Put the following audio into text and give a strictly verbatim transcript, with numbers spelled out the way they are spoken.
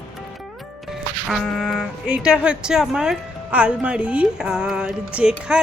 এইটা হচ্ছে আমার আলমারি, আর যেখানে।